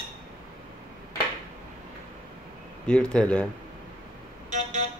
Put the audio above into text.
1 TL.